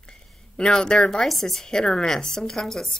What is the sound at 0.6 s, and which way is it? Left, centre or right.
Speech, centre.